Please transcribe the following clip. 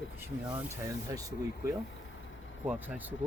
보시면 자연 살수구 있고요. 고압 살수구.